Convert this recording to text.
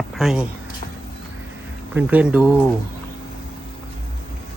ให้ เพื่อนๆดู